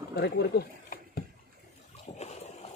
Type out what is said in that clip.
Aray ko, aray ko.